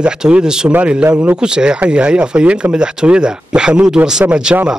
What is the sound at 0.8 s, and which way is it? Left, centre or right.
Speech, right.